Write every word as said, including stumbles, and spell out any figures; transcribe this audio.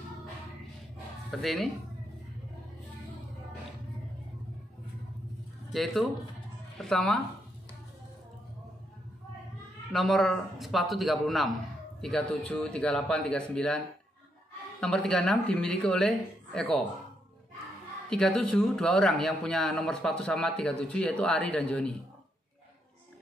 Seperti ini. Yaitu pertama nomor sepatu tiga puluh enam, tiga puluh tujuh, tiga puluh delapan, tiga puluh sembilan. Nomor tiga puluh enam dimiliki oleh Eko. tiga puluh tujuh dua orang yang punya nomor sepatu sama tiga puluh tujuh, yaitu Ari dan Joni.